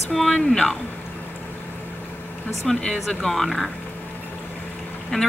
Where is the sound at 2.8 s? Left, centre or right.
Centre.